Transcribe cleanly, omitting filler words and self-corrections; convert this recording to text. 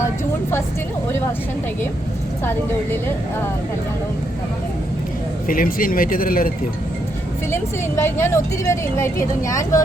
June 1-ന് ഒരു വർഷം തികയും. So അതിന്റെ ഉള്ളിൽ കല്യാണവും നമ്മുടെ. ഫിലിംസിൽ ഇൻവൈറ്റ് ചെയ്തിട്ട് എല്ലാവരും എത്തിയോ? ഫിലിംസിൽ ഇൻവൈറ്റ്, ഞാൻ ഒത്തിരി പേര് ഇൻവൈറ്റ് ചെയ്തു. ഞാൻ.